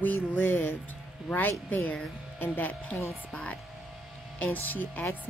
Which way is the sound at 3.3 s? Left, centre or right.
Left.